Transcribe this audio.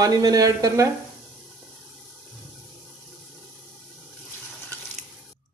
पानी मैंने ऐड करना है।